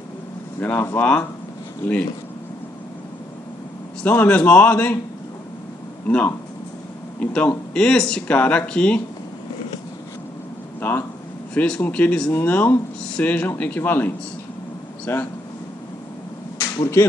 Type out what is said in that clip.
Gravar, ler. Estão na mesma ordem? Não. Então, este cara aqui, tá, fez com que eles não sejam equivalentes, certo? Por que